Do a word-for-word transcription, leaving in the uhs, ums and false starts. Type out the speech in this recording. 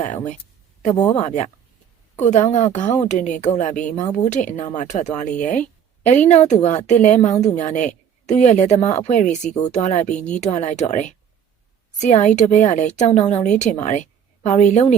လိုက်အောင်မယ်။သဘောပါဗျ။ကိုတောင်းကခေါင်းကိုတွင်တွင်ကုတ်လိုက်ပြီးမောင်ဘိုးတင်အနားမှထွက်သွားလေတယ်။အဲဒီနောက်သူကတစ်လဲမောင်းသူများနဲ့သူ့ရဲ့လက်သမားအဖွဲ့တွေစီကိုသွားလိုက်ပြီးညည်းတွားလိုက်တော့တယ်။ဆရာကြီးတပည့်ကလည်းကြောင်တောင်တောင်လေးထင်ပါတယ်။ဘာတွေလုံနေ